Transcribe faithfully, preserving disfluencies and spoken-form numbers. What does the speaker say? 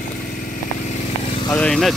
அது என்ன?